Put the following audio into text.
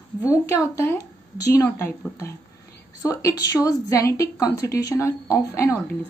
वो क्या होता है? जीनोटाइप होता है। So it shows genetic constitution of an organism.